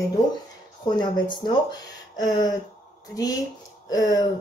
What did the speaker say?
Խոնավեցնող,